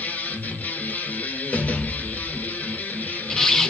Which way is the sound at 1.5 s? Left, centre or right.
Left.